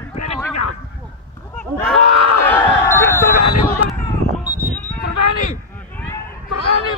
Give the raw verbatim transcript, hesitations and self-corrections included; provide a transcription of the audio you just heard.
Crveni! Crveni!